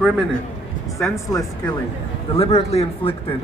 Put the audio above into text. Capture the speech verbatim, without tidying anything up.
Indiscriminate, senseless killing, deliberately inflicted.